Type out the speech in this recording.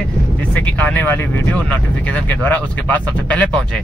जिससे कि आने वाली वीडियो नोटिफिकेशन के द्वारा उसके पास सबसे पहले पहुंचे।